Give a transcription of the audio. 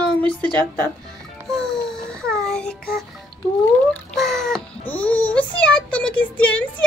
Olmuş sıcaktan. Ah, harika. Hoppa. Suya atlamak istiyorum. Suya.